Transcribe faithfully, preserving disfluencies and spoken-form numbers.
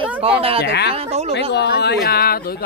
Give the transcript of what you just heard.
Con đây là dạ, mấy cô ơi, tụi con.